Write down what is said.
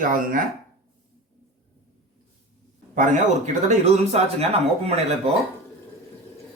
ஆகுங்க. பாருங்க, ஒரு கிட்டத்தட்ட 20 நிமிஷம் ஆச்சுங்க. நம்ம ஓப்பன் பண்ணிடலாம் இப்போ.